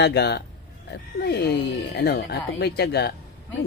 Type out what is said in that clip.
Tiyaga, may ano, pag may tiyaga, may